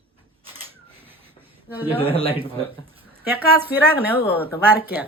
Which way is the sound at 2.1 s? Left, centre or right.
Left.